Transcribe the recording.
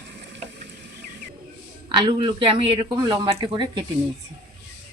আলুগুলোকে আমি এরকম লম্বাটে করে কেটে নিয়েছি।